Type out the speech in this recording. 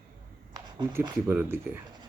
Wicket কিপারের দিকে।